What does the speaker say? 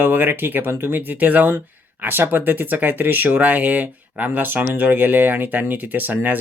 वगैरे ठीक आहे, पण तुम्ही तिथे जाऊन अशा पद्धतीचं काहीतरी शिवराय हे रामदास स्वामींजवळ गेले आणि त्यांनी तिथे संन्यास.